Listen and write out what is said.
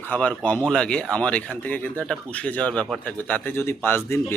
খাবার কমও লাগে, আমার এখান থেকে কিন্তু একটা পুষিয়ে যাওয়ার ব্যাপার থাকবে। তাতে যদি 5 দিন।